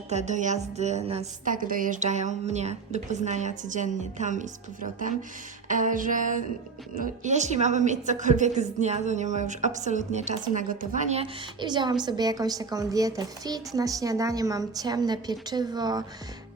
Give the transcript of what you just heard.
Te dojazdy nas tak dojeżdżają, mnie do Poznania codziennie, tam i z powrotem, że no, jeśli mamy mieć cokolwiek z dnia, to nie ma już absolutnie czasu na gotowanie. I wzięłam sobie jakąś taką dietę fit. Na śniadanie mam ciemne pieczywo.